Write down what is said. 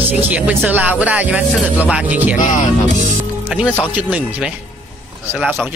เฉียงๆเป็น surround ก็ได้ใช่ไหมถ้าเกิดเราวางเฉียงๆเนี่ย ได้ครับ อันนี้มัน 2.1 ใช่ไหม surround.